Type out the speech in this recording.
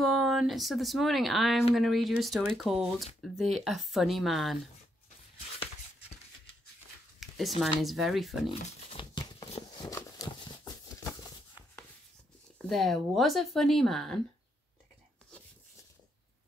So this morning I'm going to read you a story called A Funny Man. This man is very funny. There was a funny man. Look at him.